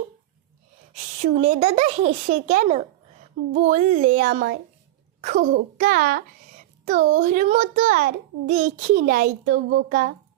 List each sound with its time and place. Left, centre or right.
0.9 s a child's voice: right